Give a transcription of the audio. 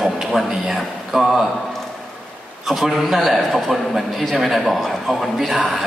ผมทุกวันนี้ครับก็ ขอบคุณนั่นแหละขอบคุณเหมือนที่เจมีไนน์บอกครับขอบคุณพี่ถา